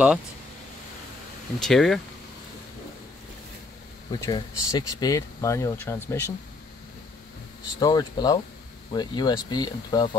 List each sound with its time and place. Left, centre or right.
1.6 s speech: centre
4.1 s speech: centre
7.8 s speech: centre